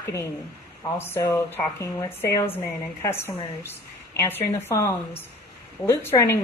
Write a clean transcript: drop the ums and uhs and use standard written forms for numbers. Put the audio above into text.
Marketing, also talking with salesmen and customers, answering the phones. Luke's running.